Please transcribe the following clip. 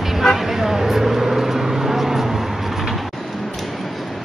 Pero.